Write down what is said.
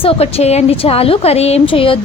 ఒకటి చేయండి చాలు, కర్రీ ఏం చేయొద్దు.